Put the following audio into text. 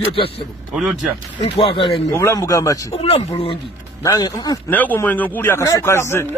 Otya ssebo? Oli otya? Nkwagala nnyo. Obulamu bugamba ki? Obulamu bulungi. Nange naye ogwo mwenge guli akasukaze.